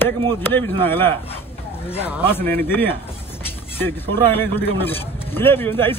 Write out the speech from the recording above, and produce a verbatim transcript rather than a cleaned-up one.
கேட்கும் போது ஜிலேபி சொன்னாங்கல்ல, வாசனை எனக்கு தெரியும். சரி சொல்றாங்களேன்னு சொல்லிட்டு ஜிலேபி வந்து ஐஸ்.